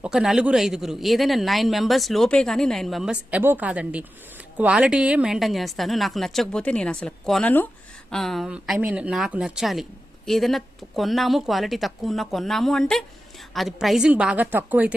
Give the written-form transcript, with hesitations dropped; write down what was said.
ఒక నలుగురు ఐదుగురు, ఏదైనా 9 మెంబర్స్ లోపే కానీ 9 మెంబర్స్ అబోవ్ కాదండి. క్వాలిటీయే మెయింటైన్ చేస్తాను. నాకు నచ్చకపోతే నేను అసలు కొనను. I mean నాకు నచ్చాలి. ఏదైనా కొన్నాము, క్వాలిటీ తక్కువ ఉన్నా కొన్నాము అంటే అది ప్రైజింగ్ బాగా తక్కువైతే.